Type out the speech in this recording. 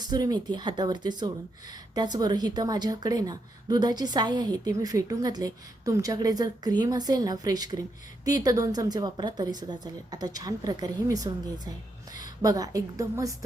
कस्तुरी मेथी हातावरती सोडून, त्याचबरोबर इथं माझ्याकडे ना दुधाची साय आहे, ती मी फेटून घातले. तुमच्याकडे जर क्रीम असेल ना, फ्रेश क्रीम, ती इथं 2 चमचे वापरा तरीसुद्धा चालेल. आता छान प्रकारे हे मिसळून घ्यायचं आहे. बघा, एकदम मस्त.